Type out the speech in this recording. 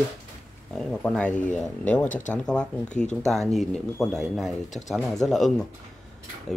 Đấy, và con này thì nếu mà chắc chắn các bác khi chúng ta nhìn những cái con đẩy này chắc chắn là rất là ưng rồi.